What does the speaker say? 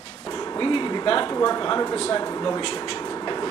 We need to be back to work 100% with no restrictions.